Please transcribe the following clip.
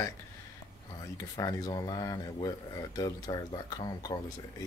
You can find these online at dubsandtires.com. Call us at